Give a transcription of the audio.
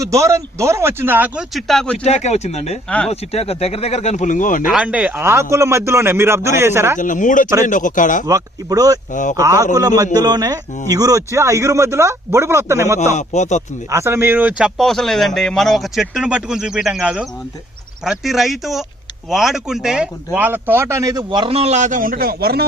దూరం దూరం వచ్చింది ఆకు, చిట్టాకు వచ్చింది. చిట్టాకే వచ్చిందండి. ఇంకో చిట్టాక దగ్గర దగ్గర కనుపులు ఇంకో అండి. అంటే ఆకుల మధ్యలోనే మీరు అబ్జర్వ్ చేశారా? మూడు వచ్చినాయండి ఒక్కొక్క కాడ. ఇప్పుడు ఆకుల ఒక్కొక్క రెండు, మధ్యలోనే ఇగురు వచ్చి ఆ ఇగురు మధ్యలో బొడుపులు వస్తున్నాయి మొత్తం. పోత వస్తుంది. అసలు మీరు చెప్పవసరం లేదండి, మనం ఒక చెట్టును పట్టుకుని చూపించడం కాదు, అంతే. ప్రతి రైతు వాడుకుంటే వాళ్ళ తోట అనేది వర్ణంలాగా ఉండటం, వర్ణం.